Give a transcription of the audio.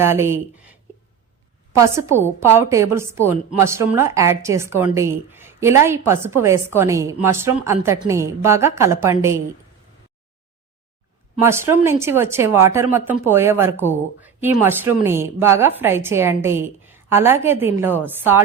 పసుపు పావు table spoon మష్రూమ్లో add చేసుకోండి. ఇలా ఈ పసుపు వేసుకొని మష్రూమ్ అంతటిని బాగా కలపండి. మష్రూమ్ నుంచి వచ్చే వాటర్ మొత్తం పోయే వరకు ఈ మష్రూమ్ని బాగా ఫ్రై చేయండి. అలాగే దీనిలో సాల్ట్.